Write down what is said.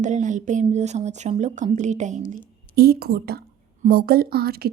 1848వ సంవత్సరంలో కంప్లీట్ అయింది. ఈ కోట మొఘల్.